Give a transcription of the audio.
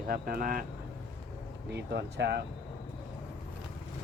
ครับนะ ดีตอนเช้า